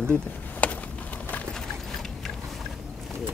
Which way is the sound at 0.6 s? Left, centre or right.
Centre.